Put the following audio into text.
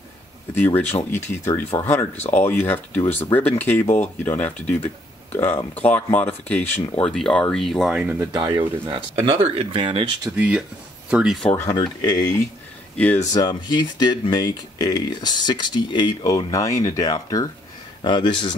the original ET3400, because all you have to do is the ribbon cable. You don't have to do the clock modification or the RE line and the diode and that. Another advantage to the 3400A is Heath did make a 6809 adapter. This is